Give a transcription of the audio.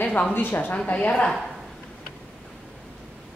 Ez, ba, handixa zan tailarra.